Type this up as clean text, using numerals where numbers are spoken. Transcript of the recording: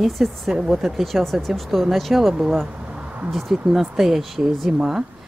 Месяц вот отличался тем, что начало было действительно настоящая зима.